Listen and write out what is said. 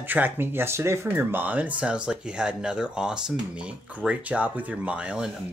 Track meet yesterday from your mom, and it sounds like you had another awesome meet. Great job with your mile and